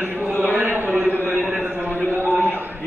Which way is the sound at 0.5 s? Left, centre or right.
Right.